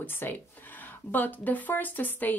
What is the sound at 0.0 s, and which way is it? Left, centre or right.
Speech, left.